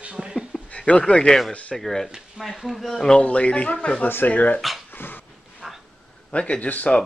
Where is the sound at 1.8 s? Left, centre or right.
Centre.